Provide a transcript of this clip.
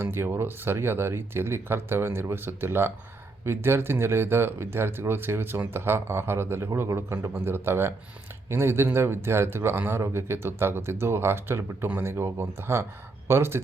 ಸಿಬ್ಬಂದಿಯವರು ಸರಿಯಾದ ರೀತಿಯಲ್ಲಿ ಕರ್ತವ್ಯ ನಿರ್ವಹಿಸುತ್ತಿಲ್ಲ. ವಿದ್ಯಾರ್ಥಿ ನಿಲಯದ ವಿದ್ಯಾರ್ಥಿಗಳು ಸೇವಿಸುವಂತಹ ಆಹಾರದಲ್ಲಿ ಹುಳುಗಳು ಕಂಡು ಬಂದಿರುತ್ತವೆ. ಇನ್ನು ಇದರಿಂದ ವಿದ್ಯಾರ್ಥಿಗಳು ಅನಾರೋಗ್ಯಕ್ಕೆ ತುತ್ತಾಗುತ್ತಿದ್ದು, ಹಾಸ್ಟೆಲ್ ಬಿಟ್ಟು ಮನೆಗೆ ಹೋಗುವಂತಹ ಪರಿಸ್ಥಿತಿ.